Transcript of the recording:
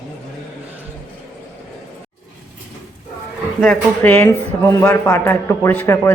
দেখো ফ্রেন্ডস, বুম্বার পাটা একটু পরিষ্কার করে।